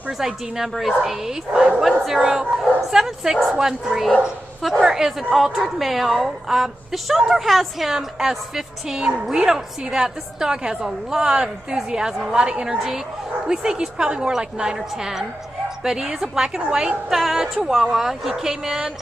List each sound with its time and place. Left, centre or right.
0.2 s a woman's voice: centre